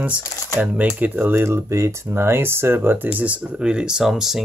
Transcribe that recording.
And make it a little bit nicer, but this is really something.